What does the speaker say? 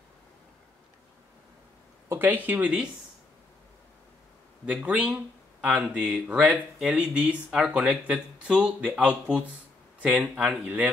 Okay, here it is. The green and the red LEDs are connected to the outputs 10 and 11.